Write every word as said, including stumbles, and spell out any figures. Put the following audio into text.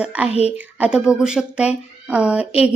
आहे. आता बघू शकताय, एक.